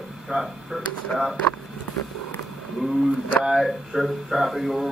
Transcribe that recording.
Trap, trip, trap. Lose that trip, trapping over.